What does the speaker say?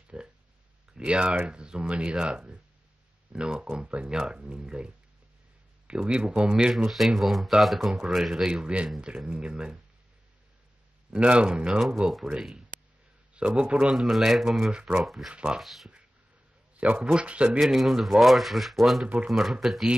Criar desumanidade, não acompanhar ninguém. Que eu vivo com o mesmo sem vontade com que rasguei o ventre a minha mãe. Não, não vou por aí. Só vou por onde me levam meus próprios passos. Se ao que busco saber nenhum de vós responde porque me repeti.